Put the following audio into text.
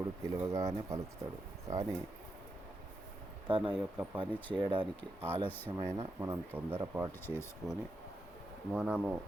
పిలవగానే పలుకుతాడు. కానీ తన యొక్క పని చేయడానికి ఆలస్యమైన మనం తొందరపాటు చేసుకొని మనము.